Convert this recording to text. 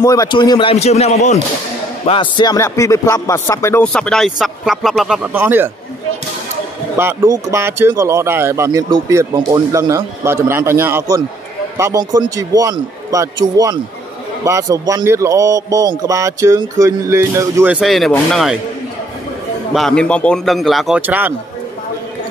មួយបាទជួយគ្នាម្ដាយមួយជើងម្នាក់បងប្អូនបាទសៀម្នាក់ពីរបីផ្លាប់បាទសាប់បេះដូងសាប់បេដៃសាប់ផ្លាប់ផ្លាប់ផ្លាប់ផ្លាប់ទាំងអស់គ្នាបាទឌូក្បាលជើងក៏ល្អដែរបាទមានឌូទៀតបងប្អូនដឹងណាបាទចម្រើនបញ្ញាអរគុណបាទបងខុនជីវ័នបាទជូវ័នបាទសវណ្ណនៀតល្អបងក្បាលជើងឃើញលេងនៅ USA នេះបងហ្នឹងហើយបាទមានបងប្អូនដឹងកីឡាករច្រើន។